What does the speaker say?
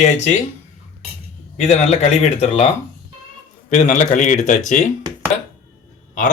ஆச்சு. இதை நல்லா கழுவி எடுத்துடலாம். இதை நல்லா கழுவி எடுத்தாச்சு. அரை.